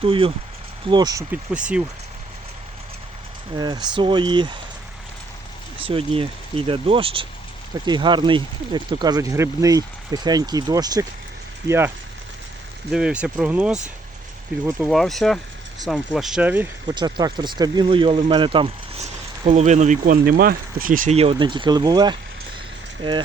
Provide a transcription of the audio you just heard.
Тую площу під посів сої. Сьогодні йде дощ, такий гарний, як то кажуть, грибний, тихенький дощик. Я дивився прогноз, підготувався сам в плащеві, хоча трактор з кабіною, але в мене там половину вікон нема, точніше, є одне тільки лобове.